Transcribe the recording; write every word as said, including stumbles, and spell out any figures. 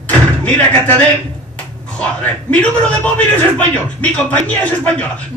Mira que te den. Joder, mi número de móvil es español, mi compañía es española.